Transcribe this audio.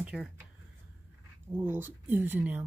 Oil's oozing out.